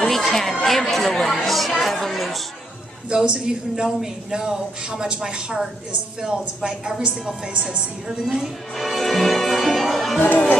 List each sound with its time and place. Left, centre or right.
0.1 s chatter: centre
3.1 s speech: centre
8.7 s music: centre